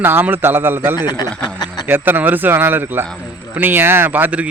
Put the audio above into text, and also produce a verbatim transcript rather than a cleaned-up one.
நாமளும் தலை தலை தலை இருக்கலாம். எத்தனை வருஷம் வேணாலும் இருக்கலாம். இப்போ நீங்கள் பார்த்துருக்கீங்க.